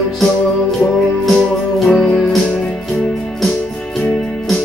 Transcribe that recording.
So far away.